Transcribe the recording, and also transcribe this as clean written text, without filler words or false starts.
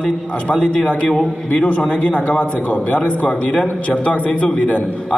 Aspalditik dakigu birus honekin akabatzeko beharrezkoak diren txertoak zeintzuk diren.